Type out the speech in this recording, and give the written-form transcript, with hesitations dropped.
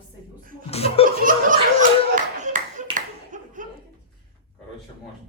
Союз можно. Короче, можна.